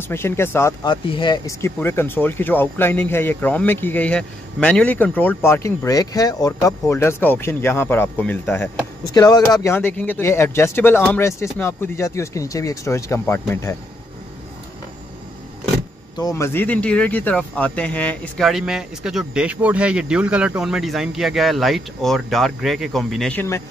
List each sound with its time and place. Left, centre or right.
0.1 s speech: centre
16.2 s speech: centre